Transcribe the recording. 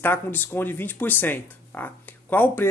Está com desconto de 20%. Tá? Qual o preço?